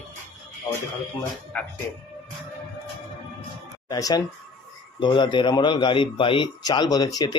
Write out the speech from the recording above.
और दिखा दूँ तुम्हें extreme passion 2013 model गाड़ी, बाई चाल बहुत अच्छी है।